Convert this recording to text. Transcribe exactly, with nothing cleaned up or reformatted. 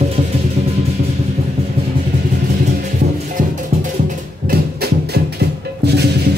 (no speech)